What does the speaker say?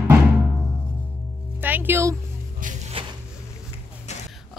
Thank you.